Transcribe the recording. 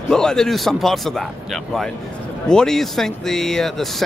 Look like they do some parts of that. Yeah. Right. What do you think the